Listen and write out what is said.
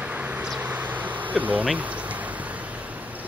Good morning.